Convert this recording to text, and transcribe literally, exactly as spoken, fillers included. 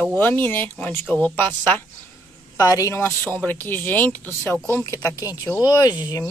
O A M I, né? Onde que eu vou passar. Parei numa sombra aqui, gente do céu, como que tá quente hoje?